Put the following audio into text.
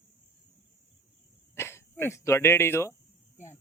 Friends, ದೊಡ್ಡ ಏಡಿ ಇದು.